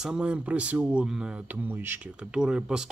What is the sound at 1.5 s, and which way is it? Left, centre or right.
Speech, right.